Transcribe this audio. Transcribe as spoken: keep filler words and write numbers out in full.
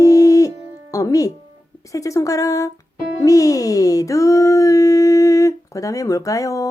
어, 미. 셋째 손가락. 미, 둘. 그 다음에 뭘까요?